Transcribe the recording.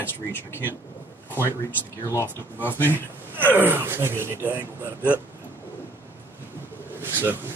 Reach. I can't quite reach the gear loft up above me. Maybe I need to angle that a bit. So.